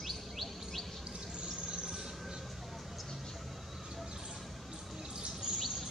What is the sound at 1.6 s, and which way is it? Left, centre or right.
Train, right.